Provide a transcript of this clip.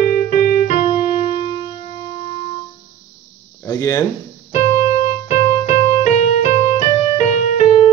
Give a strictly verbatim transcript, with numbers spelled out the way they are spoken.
Again.